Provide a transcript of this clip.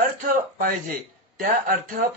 अर्थ पाहिजे त्या अर्थ.